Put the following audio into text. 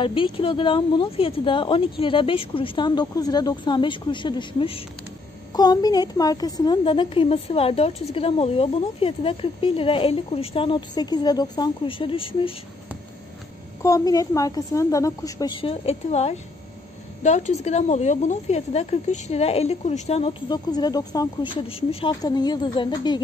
1 kilogram, bunun fiyatı da 12 lira 5 kuruştan 9 lira 95 kuruşa düşmüş. Kombinet markasının dana kıyması var. 400 gram oluyor. Bunun fiyatı da 41 lira 50 kuruştan 38 lira 90 kuruşa düşmüş. Kombinet markasının dana kuşbaşı eti var. 400 gram oluyor. Bunun fiyatı da 43 lira 50 kuruştan 39 lira 90 kuruşa düşmüş. Haftanın yıldızlarında bilgi.